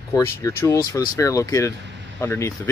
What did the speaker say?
Of course, your tools for the spare located underneath the